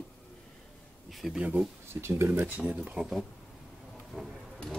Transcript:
Il fait bien beau, c'est une belle matinée de printemps.